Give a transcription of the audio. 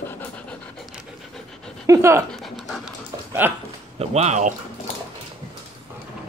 Wow.